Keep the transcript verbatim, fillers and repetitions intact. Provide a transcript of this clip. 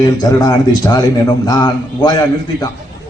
கருணாநிதி ஸ்டாலின் எனும் நான். கோயா நிறுத்திட்டான்.